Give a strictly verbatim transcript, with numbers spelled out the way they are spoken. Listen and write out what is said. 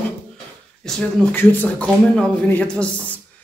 Es werden noch kürzere kommen, aber wenn ich etwas